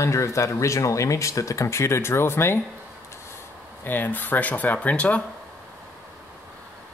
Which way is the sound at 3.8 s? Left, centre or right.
Left.